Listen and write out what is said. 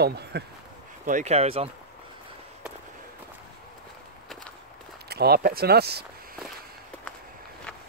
But it carries on. Our pets and us.